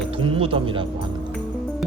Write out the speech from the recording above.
독무덤이라고 하는 거예요.